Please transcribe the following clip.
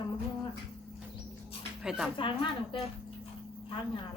ตำบักหุ่งอะ ไผตำ สร้างมาตั้งแต่ทางหา